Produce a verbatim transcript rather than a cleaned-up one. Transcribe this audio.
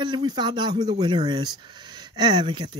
And we found out who the winner is. And we get the